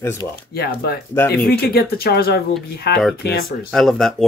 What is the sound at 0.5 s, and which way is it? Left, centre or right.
Speech, left.